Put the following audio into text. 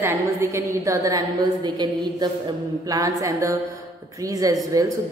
Animals, they can eat the other animals, they can eat the plants and the trees as well. So.